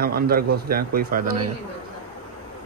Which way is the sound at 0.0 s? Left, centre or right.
Right.